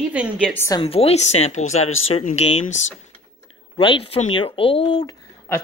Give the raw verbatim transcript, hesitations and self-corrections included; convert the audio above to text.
Even get some voice samples out of certain games right from your old.